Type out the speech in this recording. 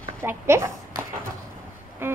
Like this.